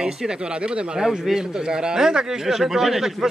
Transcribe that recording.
Jistě, tak to hrát nebudeme, ale Já už vím, to zahráli. Ne, tak když eventuálně, tak.